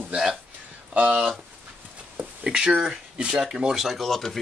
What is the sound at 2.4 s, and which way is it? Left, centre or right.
Speech, centre.